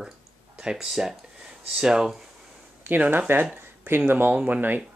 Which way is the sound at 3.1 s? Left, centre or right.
Right.